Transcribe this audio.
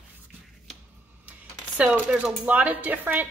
So there's a lot of different